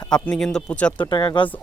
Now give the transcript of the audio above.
আপনি কিন্তু 75 টাকা গজ।